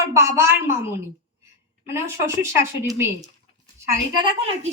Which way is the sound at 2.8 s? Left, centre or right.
Centre.